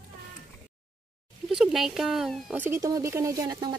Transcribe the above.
Busog na ikaw. O sige, tumabi ka na dyan at nang.